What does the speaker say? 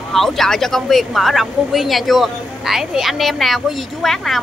Hỗ trợ cho công việc mở rộng khuôn viên nhà chùa. Đấy, thì anh em nào, cô dì chú bác nào.